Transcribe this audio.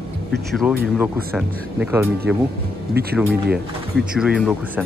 3 euro 29 cent. Ne kadar midye bu? 1 kilo midye. 3 euro 29 cent.